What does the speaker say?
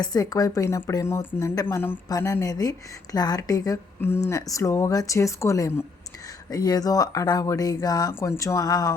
Stress ఎక్కువైపోయినప్పుడు ఏమవుతుందంటే మనం పని అనేది క్లారిటీగా స్లోగా చేసుకోలేము. ఏదో హడావుడిగా కొంచెం.